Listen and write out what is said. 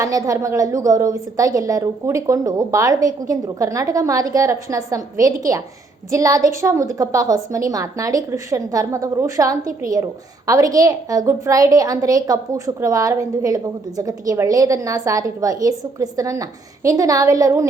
ಅನ್ಯ ಧರ್ಮಗಳಲ್ಲೂ ಗೌರವಿಸುತ್ತಾ ಎಲ್ಲರೂ ಕೂಡಿಕೊಂಡು ಬಾಳಬೇಕು ಎಂದರು. ಕರ್ನಾಟಕ ಮಾದಿಗ ರಕ್ಷಣಾ ವೇದಿಕೆಯ ಜಿಲ್ಲಾಧ್ಯಕ್ಷ ಮುದುಕಪ್ಪ ಹೊಸ್ಮನಿ ಮಾತನಾಡಿ, ಕ್ರಿಶ್ಚಿಯನ್ ಧರ್ಮದವರು ಶಾಂತಿ ಪ್ರಿಯರು. ಅವರಿಗೆ ಗುಡ್ ಫ್ರೈಡೆ ಅಂದರೆ ಕಪ್ಪು ಶುಕ್ರವಾರವೆಂದು ಹೇಳಬಹುದು. ಜಗತ್ತಿಗೆ ಒಳ್ಳೆಯದನ್ನ ಸಾರಿರುವ ಯೇಸು ಕ್ರಿಸ್ತನನ್ನ ಇಂದು ನಾವೆಲ್ಲರೂ.